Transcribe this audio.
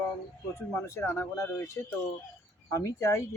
প্রচুর মানুষের আনাগোনা রয়েছে। তো আমি চাই যে।